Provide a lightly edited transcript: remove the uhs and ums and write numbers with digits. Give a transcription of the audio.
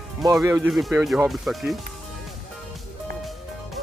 Bora ver o desempenho de Robson aqui.